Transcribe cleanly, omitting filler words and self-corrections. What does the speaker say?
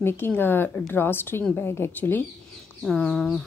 Making a drawstring bag actually.